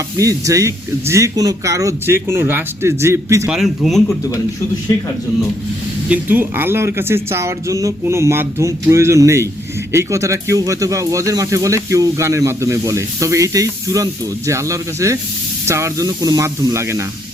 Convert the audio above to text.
আপনি যে কোনো কারো, যে কোনো রাষ্ট্রে, যে পারেন ভ্রমণ করতে পারেন শুধু শেখার জন্য, কিন্তু আল্লাহর কাছে চাওয়ার জন্য কোনো মাধ্যম প্রয়োজন নেই। এই কথাটা কেউ হয়তো বা ওয়াজের মাঠে বলে, কেউ গানের মাধ্যমে বলে, তবে এটাই চূড়ান্ত যে আল্লাহর কাছে চাওয়ার জন্য কোনো মাধ্যম লাগে না।